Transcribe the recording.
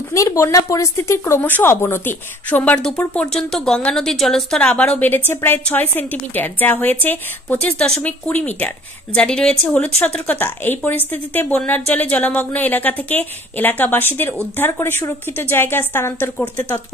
ভূতনির বন্যা পরিস্থিতির ক্রমশ অবনতি। সোমবার দুপুর পর্যন্ত গঙ্গা নদীর জলস্তর আবারও বেড়েছে প্রায় 6 সেন্টিমিটার, যা হয়েছে 25.20 মিটার। জারি রয়েছে হলুদ সতর্কতা। এই পরিস্থিতিতে বন্যার জলে জলমগ্ন এলাকা থেকে এলাকাবাসীদের উদ্ধার করে সুরক্ষিত জায়গা স্থানান্তর করতে তৎপর।